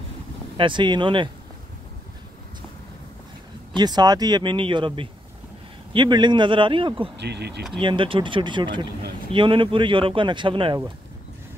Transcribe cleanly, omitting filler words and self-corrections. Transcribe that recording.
ऐसे ही इन्होंने ये साथ ही है मिनी यूरोप भी। ये बिल्डिंग नज़र आ रही है आपको? जी। ये अंदर छोटी छोटी छोटी छोटी, ये उन्होंने पूरे यूरोप का नक्शा बनाया हुआ है।